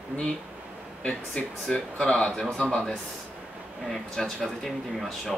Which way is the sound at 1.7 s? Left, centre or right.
Centre.